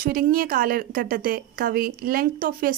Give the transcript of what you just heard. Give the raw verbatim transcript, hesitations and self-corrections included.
ചുരുങ്ങിയ കാലഘട്ടത്തെ കവി length of A.